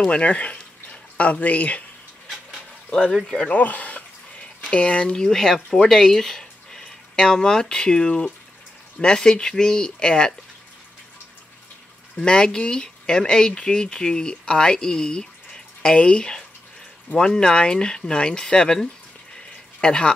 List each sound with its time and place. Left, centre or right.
0.0 s speech: left
3.1 s speech: centre
3.4 s speech: left; by 10.3 s centre
12.2 s speech: centre